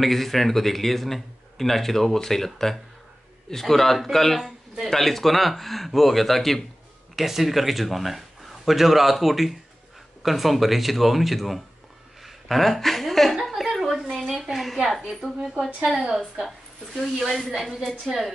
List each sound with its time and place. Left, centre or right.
0.0 s speech: centre
7.2 s speech: centre
12.2 s a sound: centre
14.8 s a woman's voice: centre
15.8 s a woman's voice: right
16.3 s speech: centre